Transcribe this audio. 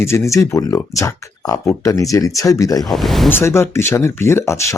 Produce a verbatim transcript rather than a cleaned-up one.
নিজে নিজেই বলল, যাক, আপুরটা নিজের ইচ্ছায় বিদায় হবে। নুসাইবা আর তিশানের বিয়ের আজ।